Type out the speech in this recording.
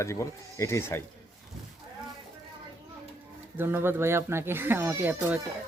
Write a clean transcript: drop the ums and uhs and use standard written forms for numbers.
জীবন এটাই চাই। ধন্যবাদ ভাই আপনাকে, আমাকে এত।